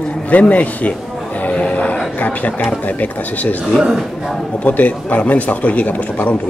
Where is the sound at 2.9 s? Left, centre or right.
Left.